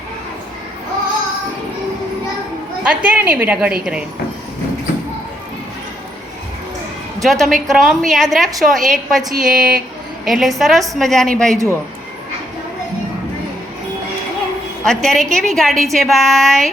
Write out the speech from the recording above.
અત્યારે નહીં બેટા, ઘડીક રહે. જો તમે ક્રમ યાદ રાખશો એક પછી એક, એટલે સરસ મજાની. ભાઈ જુઓ, અત્યારે કેવી ગાડી છે ભાઈ?